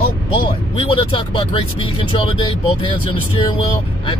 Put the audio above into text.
Oh boy, we want to talk about great speed control today. Both hands on the steering wheel. I'm